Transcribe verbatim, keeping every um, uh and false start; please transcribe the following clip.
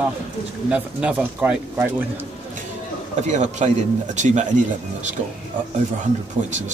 Another, another great, great win. Have you ever played in a team at any level that's got uh, over a hundred points in a